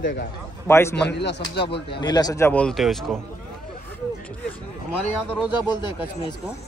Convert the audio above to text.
22 मन। नीला सब्जा बोलते हैं। नीला सज्जा बोलते हो इसको। हमारे यहाँ तो रोजा बोलते हैं कच्छ में इसको।